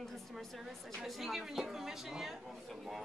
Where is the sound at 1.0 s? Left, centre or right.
Centre.